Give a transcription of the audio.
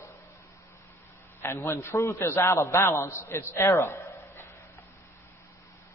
And when truth is out of balance, it's error.